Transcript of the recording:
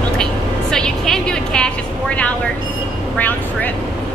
Okay, so you can do it cash. It's $4 round trip.